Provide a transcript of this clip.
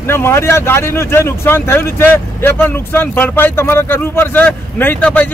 ને મારી આ ગાડીનું જે નુકસાન થયેલું છે એ પણ નુકસાન ભરપાઈ તમારે કરવું પડશે, નહીં તો પછી.